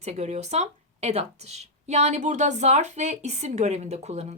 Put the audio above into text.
Görüyorsam edattır. Yani burada zarf ve isim görevinde kullanılmış.